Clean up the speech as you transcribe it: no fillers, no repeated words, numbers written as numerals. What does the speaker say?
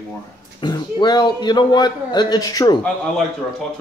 Anymore. Well, you know what? It's true. I liked her. I talked to